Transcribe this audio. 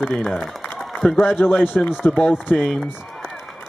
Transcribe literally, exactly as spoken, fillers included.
Pasadena. Congratulations to both teams.